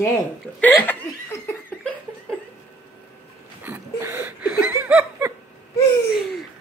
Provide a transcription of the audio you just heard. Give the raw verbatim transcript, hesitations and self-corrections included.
J.